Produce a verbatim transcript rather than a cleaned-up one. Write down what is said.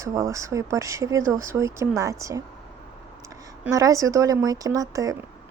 Свої перші відео в своїй кімнаті. Наразі доля моєї кімнати.